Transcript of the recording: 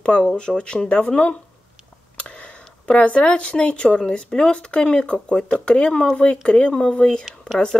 Покупала уже очень давно. Прозрачный, черный с блестками, какой-то кремовый, кремовый, прозрачный.